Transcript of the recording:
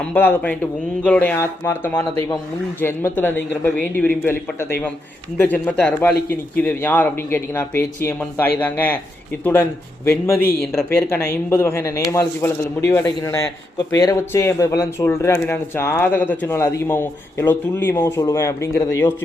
50வது point, உங்களுடைய ஆத்மார்த்தமான தெய்வம், முன் ஜென்மத்தில் நீங்கள் ரொம்ப வேண்டி விரும்பி வழிபட்ட தெய்வம் இந்த ஜென்மத்தை அர்பாலிக்கு நிற்கிறது யார் அப்படின்னு கேட்டிங்கன்னா பேச்சியம்மன் தாய் தாங்க. இத்துடன் வெண்மதி என்ற பெயருக்கான 50 வகையான நேமாலஜி பலன்கள் முடிவடைகின்றன. இப்போ பேரை வச்சே பலன் சொல்கிறேன் அப்படின்னாங்க, ஜாதகத்தை சொன்னால் அதிகமாகவும் எவ்வளோ துல்லியமாகவும் சொல்லுவேன் அப்படிங்கிறத யோசிச்சு.